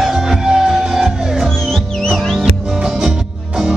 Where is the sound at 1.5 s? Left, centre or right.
Centre.